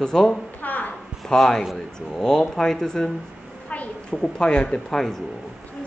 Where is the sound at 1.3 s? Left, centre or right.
Centre.